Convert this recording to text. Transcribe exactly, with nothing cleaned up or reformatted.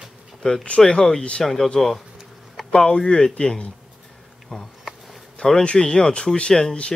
的最后一项叫做包月电影啊，讨论区已经有出现一些。